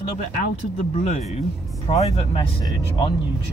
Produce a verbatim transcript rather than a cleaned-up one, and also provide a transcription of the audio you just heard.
A little bit out of the blue, private message on YouTube.